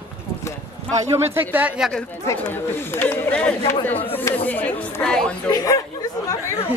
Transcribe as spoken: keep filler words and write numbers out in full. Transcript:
All right, you want me to take that? Yeah, I can take it. This is my favorite.